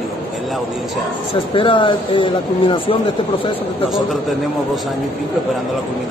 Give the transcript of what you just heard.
Es la audiencia. ¿Se espera la culminación de este proceso? Nosotros tenemos 2 años y pico esperando la culminación.